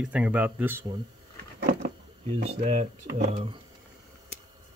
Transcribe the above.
The thing about this one is that